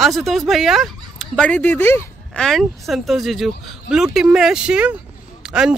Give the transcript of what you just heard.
आशुतोष भैया, बड़ी दीदी एंड संतोष जीजू। ब्लू टीम में है शिव, अंजू।